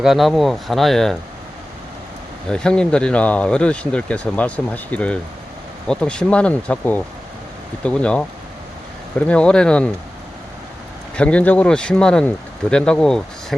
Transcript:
사과나무 하나에 형님들이나 어르신들께서 말씀하시기를 보통 10만원 잡고 있더군요. 그러면 올해는 평균적으로 10만원 더 된다고.